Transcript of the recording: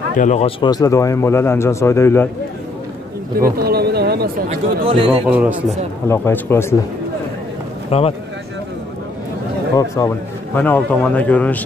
Aloqa chiqarasizlar, doim bo'ladi Andijon soyda uylar. Internet olamida hammasi. Telefon qilaverasizlar, aloqaga chiqaverasizlar. Rahmat. Xo'p, sog' bo'ling. Mana old tomondan ko'rinish.